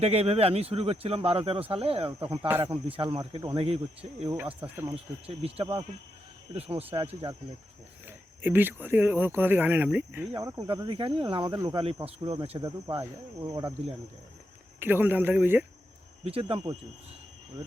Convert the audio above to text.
এটাকে এইভাবে আমি শুরু করছিলাম 12-13 সালে, তখন তার এখন বিশাল মার্কেট, অনেকেই করছে, এও আস্তে আস্তে মানুষ করছে। বীজটা পাওয়া খুব একটু সমস্যা আছে, যার ফলে একটু সমস্যা হয়। এই বীজ কোথা থেকে আনেন আপনি? বীজ আমরা কলকাতা থেকে আনি, আর আমাদের লোকালি পাঁশকুড়া মেচেদাতেও পাওয়া যায়, ও অর্ডার দিলে আনতে হয়। কীরকম দাম থাকে বীজের? বীজের দাম প্রচুর, ওদের।